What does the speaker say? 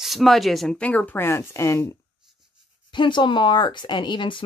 Smudges and fingerprints and pencil marks and even